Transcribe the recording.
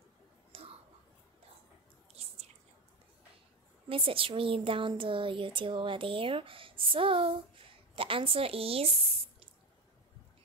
No, no, message me down the YouTube over there. So the answer is.